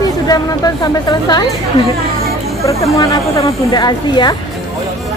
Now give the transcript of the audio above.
Sudah menonton sampai selesai pertemuan aku sama Bunda Asi ya.